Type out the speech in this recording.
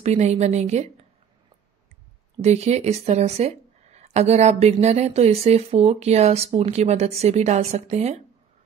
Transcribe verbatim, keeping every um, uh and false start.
भी नहीं बनेंगे। देखिए इस तरह से। अगर आप बिगनर हैं तो इसे फोर्क या स्पून की मदद से भी डाल सकते हैं।